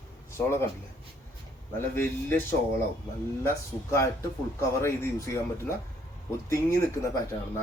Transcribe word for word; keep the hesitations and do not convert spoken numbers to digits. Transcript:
ഷോള കണ്ടില്ലേ? നല്ല വലിയ ഷോളാവും. നല്ല സുഖമായിട്ട് ഫുൾ കവർ ചെയ്ത് യൂസ് ചെയ്യാൻ പറ്റുന്ന ഒതുങ്ങി നിൽക്കുന്ന പാറ്റേൺ ആണ്.